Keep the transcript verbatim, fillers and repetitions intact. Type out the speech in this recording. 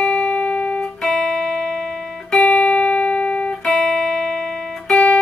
(no speech)